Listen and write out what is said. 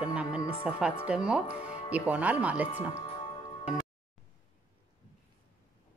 እና የምንሰፋት ደግሞ ይሆናል ማለት ነው።